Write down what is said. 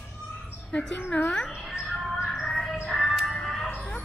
จริงเนาะ